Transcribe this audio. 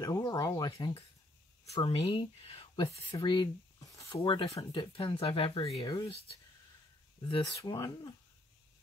Overall, I think for me, with 3-4 different dip pens I've ever used, this one